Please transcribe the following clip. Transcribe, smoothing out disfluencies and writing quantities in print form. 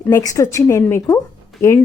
next వచ్చి నేను మీకు ఎండు